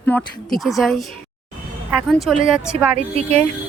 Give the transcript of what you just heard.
মঠের দিকে যাই। এখন চলে যাচ্ছি বাড়ির দিকে।